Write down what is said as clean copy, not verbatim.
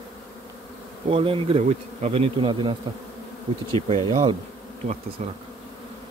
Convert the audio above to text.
Polen greu, uite, a venit una din asta. Uite ce-i pe ea, e albă, toată săracă.